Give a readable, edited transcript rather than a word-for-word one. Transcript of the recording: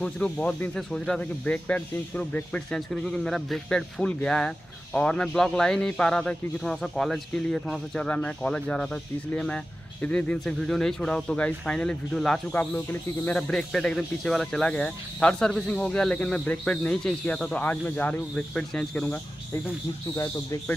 सोच रहा हूँ, बहुत दिन से सोच रहा था कि brake pad change करूँ, brake pad change करूँ, क्योंकि मेरा brake pad full गया है और मैं ब्लॉग ला ही नहीं पा रहा था, क्योंकि थोड़ा सा कॉलेज के लिए थोड़ा सा चल रहा है, मैं कॉलेज जा रहा था, तो इसलिए मैं इतने दिन से वीडियो नहीं छोड़ा हूँ। तो guys finally video ला चुका आप लोगों के लिए, क्योंकि मेरा ब्रेक पैड एकदम पीछे वाला चला गया है। थर्ड सर्विसिंग हो गया लेकिन मैं ब्रेक पैड नहीं चेंज किया था, तो आज मैं जा रही हूँ brake pad change करूँगा। एकदम घिस चुका है तो ब्रेक पैड।